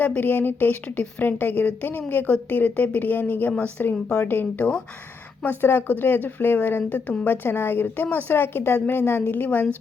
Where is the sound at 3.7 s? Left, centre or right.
Left.